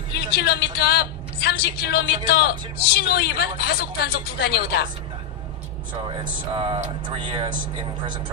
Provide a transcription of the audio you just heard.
1km 앞 30km 신호 위반 과속 단속 구간이 오다. So it's 3 years in prison.